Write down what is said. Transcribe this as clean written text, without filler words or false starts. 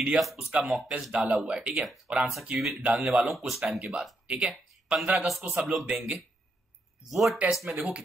PDF उसका mock test डाला हुआ है, ठीक है, और आंसर की भी डालने वाला हूं कुछ टाइम के बाद, ठीक है। 15 अगस्त को सब लोग देंगे। वो टेस्ट में देखो।